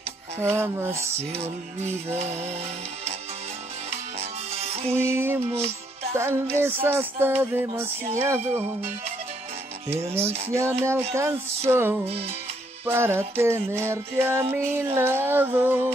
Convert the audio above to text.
Jamás se olvida. Fuimos tal vez hasta demasiado, pero mi ansia me alcanzó para tenerte a mi lado.